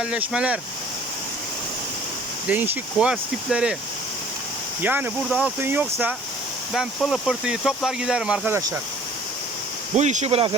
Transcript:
Mineralleşmeler, değişik kuars tipleri. Yani burada altın yoksa ben pılı pırtıyı toplar giderim arkadaşlar. Bu işi bırakırım.